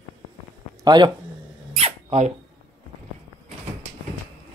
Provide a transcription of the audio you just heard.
आ जाओ आ जाओ।